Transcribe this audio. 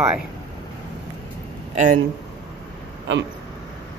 And